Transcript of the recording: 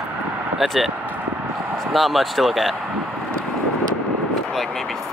That's it. It's not much to look at. Like maybe.